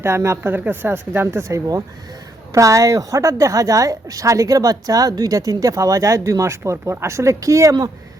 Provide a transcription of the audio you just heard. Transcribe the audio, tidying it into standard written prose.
এটা আমি আপনাদের কাছে আজকে জানতে চাইবো। প্রায় হঠাৎ দেখা যায় শালিকের বাচ্চা দুইটা তিনটে পাওয়া যায় 2 মাস পর পর। আসলে কি এমন?